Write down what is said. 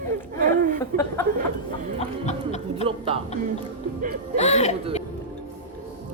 부드럽다. 부들부들.